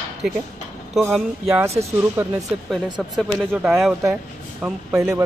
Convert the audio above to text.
ठीक है। तो हम यहाँ से शुरू करने से पहले सबसे पहले जो डाया होता है हम पहले।